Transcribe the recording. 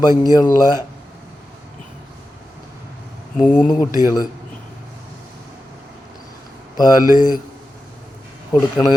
ഭംഗിയുള്ള മൂന്ന് കുട്ടികൾ പാല് കൊടുക്കണ.